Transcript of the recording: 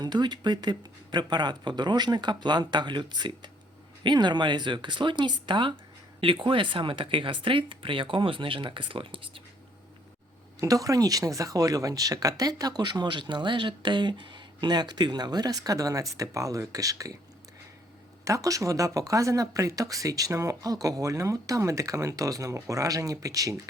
Рекомендують пити препарат подорожника плантаглюцид. Він нормалізує кислотність та лікує саме такий гастрит, при якому знижена кислотність. До хронічних захворювань ШКТ також можуть належати неактивна виразка 12-палої кишки. Також вода показана при токсичному, алкогольному та медикаментозному ураженні печінки.